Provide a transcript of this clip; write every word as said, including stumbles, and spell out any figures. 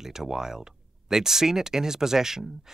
To Wilde. They'd seen it in his possession.